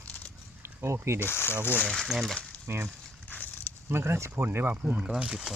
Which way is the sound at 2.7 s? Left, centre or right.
Right.